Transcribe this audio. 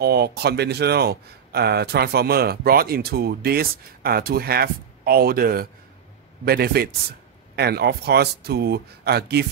Or conventional transformer brought into this to have all the benefits and of course to give.